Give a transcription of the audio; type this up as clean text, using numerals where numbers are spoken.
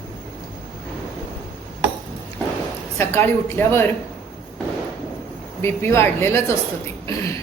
सकाळी उठल्यावर BP वाढलेलंच असतं ते.